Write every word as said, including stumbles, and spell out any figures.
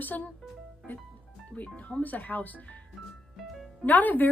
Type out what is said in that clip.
It, wait, home is a house. Not a very